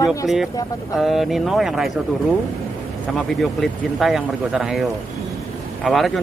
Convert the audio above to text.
Video klip Nino yang Raiso Turu sama video klip Cinta yang Mergo Saranghaeyo. Awalnya cuma